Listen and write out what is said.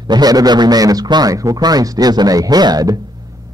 The head of every man is Christ. Well, Christ isn't a head.